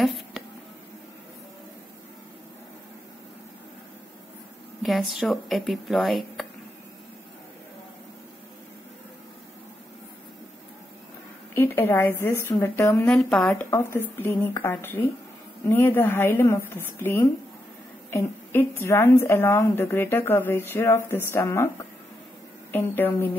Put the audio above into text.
Left gastroepiploic. It arises from the terminal part of the splenic artery near the hilum of the spleen, and it runs along the greater curvature of the stomach and terminates.